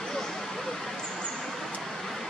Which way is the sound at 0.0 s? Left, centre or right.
Centre.